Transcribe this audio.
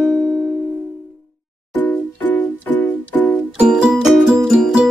(no speech)